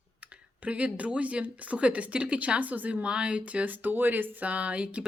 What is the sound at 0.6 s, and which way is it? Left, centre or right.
Speech, right.